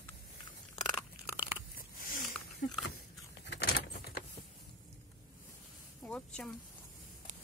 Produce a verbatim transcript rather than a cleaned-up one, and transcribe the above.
В общем,